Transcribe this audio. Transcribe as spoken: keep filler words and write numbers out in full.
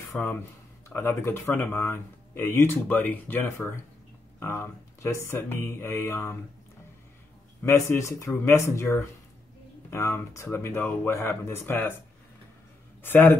From another good friend of mine, a YouTube buddy, Jennifer, um, just sent me a um, message through Messenger um, to let me know what happened this past Saturday.